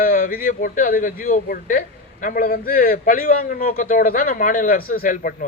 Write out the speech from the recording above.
விதியை போட்டு அதுக்கு ஜிஓ போட்டுட்டு நம்மளை வந்து பழிவாங்கும் நோக்கத்தோடு தான் நம்ம மாநில அரசு செயல்பட்டு.